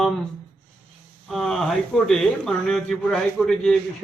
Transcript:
হাইকোর্টে, মাননীয় ত্রিপুরা হাইকোর্টে যে বিষয়।